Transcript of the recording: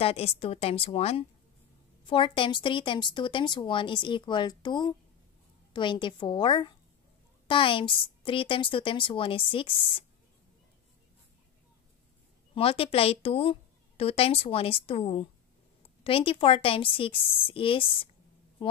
That is 2 times 1. 4 times 3 times 2 times 1 is equal to 24 times 3 times 2 times 1 is 6. Multiply 2. 2 times 1 is 2. 24 times 6 is